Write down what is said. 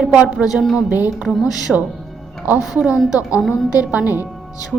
পর প্রজন্ম বেয়ে ক্রমশ অফুরন্ত অনন্তের পানে।